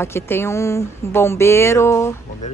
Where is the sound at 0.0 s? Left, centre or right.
Centre.